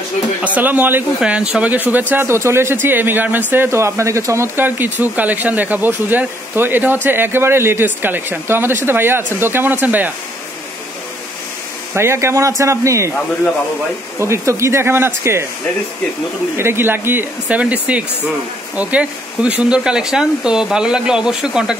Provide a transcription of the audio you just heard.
আসসালামু আলাইকুম ফ্রেন্ডস, সবাইকে শুভেচ্ছা। তো চলে এসেছি এমি গার্মেন্টসে। তো আপনাদেরকে চমৎকার কিছু কালেকশন দেখাবো সুজের। তো এটা হচ্ছে একেবারে লেটেস্ট কালেকশন। তো আমাদের সাথে ভাইয়া আছেন। তো কেমন আছেন ভাইয়া? ভাইয়া কেমন আছেন আপনি? আলহামদুলিল্লাহ ভালো ভাই। ওকে, তো কি দেখাবেন আজকে? লেডিস কেক নতুন। এটা কি লাকি 76? ওকে, খুবই সুন্দর কালেকশন। তো ভালো লাগলে অবশ্যই কন্ট্যাক্ট।